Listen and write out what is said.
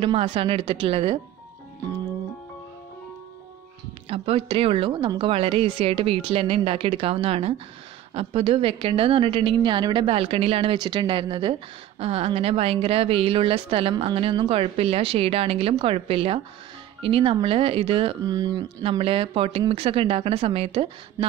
ഒരു മാസമാണ് എടുത്തിട്ടുള്ളത്. അപ്പോൾ ഇത്രയേ ഉള്ളൂ. നമുക്ക് വളരെ ഈസി ആയിട്ട് വീട്ടിൽ തന്നെ ഉണ്ടാക്കിയെടുക്കാവുന്നതാണ്. അപ്പോൾ ഇത് വെക്കേണ്ടതെന്ന് പറഞ്ഞിട്ടുണ്ടെങ്കിൽ ഞാനിവിടെ ബാൽക്കണിയിലാണ് വെച്ചിട്ടുണ്ടായിരുന്നത്. അങ്ങനെ ഭയങ്കര വെയിലുള്ള സ്ഥലം അങ്ങനെയൊന്നും കുഴപ്പമില്ല, ഷെയ്ഡാണെങ്കിലും കുഴപ്പമില്ല. ഇനി നമ്മൾ ഇത് നമ്മൾ പോട്ടിംഗ് മിക്സൊക്കെ ഉണ്ടാക്കുന്ന സമയത്ത്